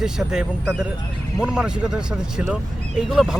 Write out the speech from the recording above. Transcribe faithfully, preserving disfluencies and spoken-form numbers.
সাথে এবং তাদের মন মানসিকতার সাথে ছিল, এইগুলো ভালো।